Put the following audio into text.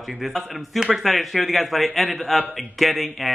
Watching this, and I'm super excited to share with you guys what I ended up getting. And